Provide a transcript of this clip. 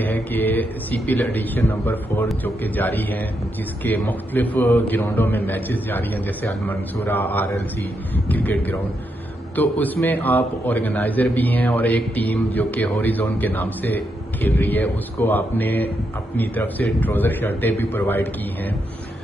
है कि CPL addition number 4 जो कि जारी है, जिसके मुख्तलिफ ग्राउंडों में मैचेस जारी हैं, जैसे अलमंसूरा RLC cricket ground, तो उसमें आप ऑर्गेनाइज़र भी हैं और एक टीम जो कि होरिजोन के नाम से खेल रही है उसको आपने अपनी तरफ से ट्राउज़र शर्टें भी प्रोवाइड की हैं।